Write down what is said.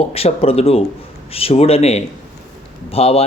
మోక్షప్రదుడు శివుడనే భావాన్ని.